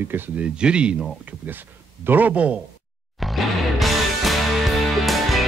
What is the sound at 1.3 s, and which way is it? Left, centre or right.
Speech, right.